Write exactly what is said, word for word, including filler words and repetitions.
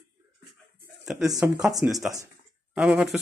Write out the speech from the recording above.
Das ist zum Kotzen ist das. Aber was.